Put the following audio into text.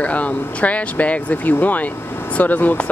Trash bags if you want, so it doesn't look so